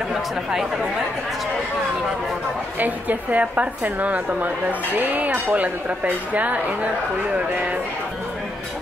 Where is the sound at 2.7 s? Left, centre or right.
Right.